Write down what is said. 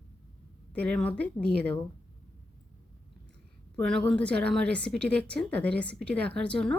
তেলের মধ্যে দিয়ে দেব। পুরনো বন্ধু যারা আমার রেসিপিটি দেখছেন তাদের রেসিপিটি দেখার জন্য